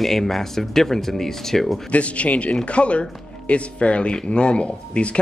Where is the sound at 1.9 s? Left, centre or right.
Left.